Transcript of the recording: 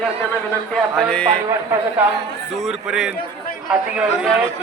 आणि दूरपर्यंत. हाती घ्यायचं आहे.